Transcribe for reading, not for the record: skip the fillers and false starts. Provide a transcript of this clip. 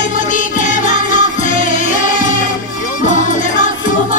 Por ti, ¿qué van a hacer? Moderno su.